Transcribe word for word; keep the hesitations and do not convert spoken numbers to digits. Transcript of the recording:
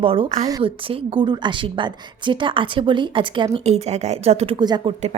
বড় আর হচ্ছে গুরুর আশীর্বাদ, যেটা আছে বলেই আজকে আমি এই জায়গায় যতটুকু যা করতে পারি।